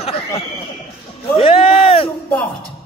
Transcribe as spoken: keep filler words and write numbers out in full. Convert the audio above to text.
Yes. Bocht.